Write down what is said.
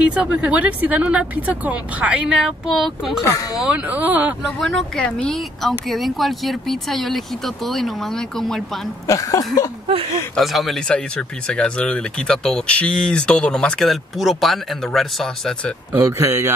Pizza because what if si dan una pizza con pineapple, con jamón? Ugh. Lo bueno que a mí, aunque den cualquier pizza, yo le quito todo y nomás me como el pan. That's how Melissa eats her pizza, guys. Literally, le quita todo. Cheese, todo. Nomás queda el puro pan and the red sauce. That's it. Okay, guys.